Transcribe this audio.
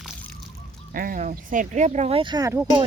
อ้าวเสร็จเรียบร้อยค่ะทุกคน